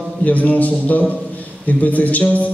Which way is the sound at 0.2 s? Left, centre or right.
Left.